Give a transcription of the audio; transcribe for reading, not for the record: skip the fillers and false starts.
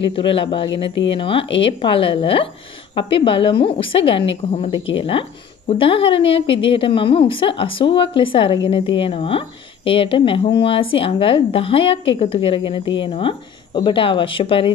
පිළිතුර ලබාගෙන තියෙනවා ඒ පළල. අපි බලමු උස ගන්නෙ කොහොමද කියලා. උදාහරණයක් විදිහට මම උස 80ක් ලෙස අරගෙන තියෙනවා. එයට මැහුම් වාසි අඟල් 10ක් එකතු කරගෙන තියෙනවා. ඔබට අවශ්‍ය පරිදි.